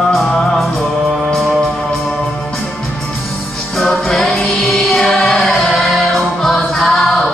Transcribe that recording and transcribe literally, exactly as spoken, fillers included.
Što te nije upoznao.